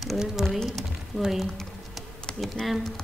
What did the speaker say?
Đối với người Việt Nam.